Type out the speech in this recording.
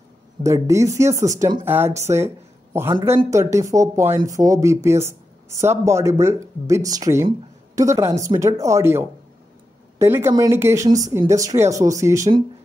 The DCS system adds a 134.4 bps subaudible bit stream to the transmitted audio. Telecommunications Industry Association